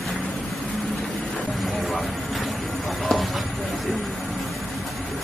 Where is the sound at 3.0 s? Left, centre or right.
Centre.